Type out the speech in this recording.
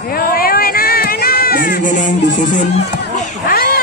Ayo, ayo, enak, enak. Dari bola disusun.